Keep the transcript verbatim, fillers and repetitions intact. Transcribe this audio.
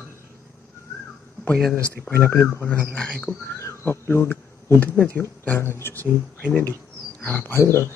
पहिला जस्तै पहिला पनि बनाएर राखेको अपलोड हुँदैन थियो, तर हिजो चाहिँ फाइनली भयो र।